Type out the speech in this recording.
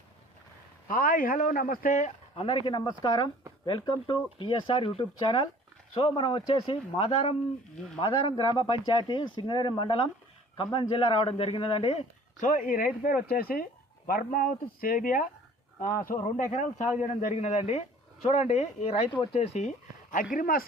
Hi, hello, నమస్తే, అందరికీ నమస్కారం. Welcome to PSR YouTube channel. So మనం వచ్చేసి మాదారం గ్రామ పంచాయతీ, సింగరేణి మండలం, ఖమ్మం జిల్లా రావడం జరిగినదండి. సో ఈ రైతు పేరు వచ్చేసి బర్మావత్ సేబియా. సో 2 ఎకరాలు సాగు చేయడం జరిగినదండి. చూడండి, ఈ రైతు వచ్చేసి అగ్రిమాస్.